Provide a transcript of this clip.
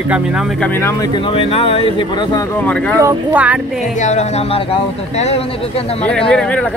Caminamos y caminamos y que no ve nada, dice, y por eso anda todo marcado. Yo guarde. ¿Qué diablos anda marcado? ¿Ustedes dónde que anda marcado? Mire, mire, mire la